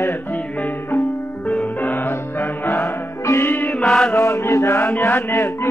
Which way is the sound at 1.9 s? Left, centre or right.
Left.